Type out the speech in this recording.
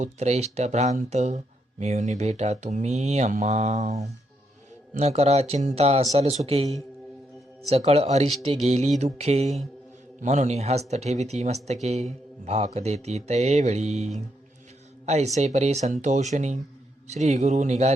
पुत्र इष्ट भ्रांत मिळून भेटा तुम्ही अम्मा. न करा चिंता असल सुखे, सकळ अरिष्टे गेली दुःखे. म्हणून हस्त ठेविती मस्तके, भाक देती ते वेळी. ऐसे परी संतोषुनी श्री गुरु निघाले.